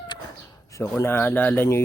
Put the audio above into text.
So kung naaalala nyo.